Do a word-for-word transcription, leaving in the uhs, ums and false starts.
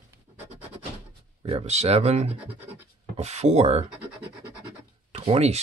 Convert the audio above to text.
We have a seven, a four, twenty.